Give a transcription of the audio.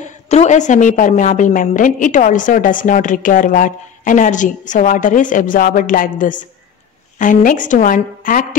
Through a semi-permeable membrane, it also does not require what? Energy. So water is absorbed like this. And next one, active.